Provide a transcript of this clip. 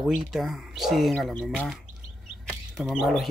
Agüita, siguen a la mamá. La mamá los